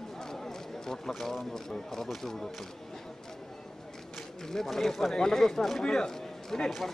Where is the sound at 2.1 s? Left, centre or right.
Centre.